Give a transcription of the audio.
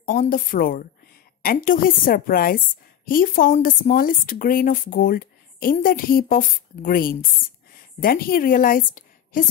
On the floor, and to his surprise, he found the smallest grain of gold in that heap of grains. Then he realized his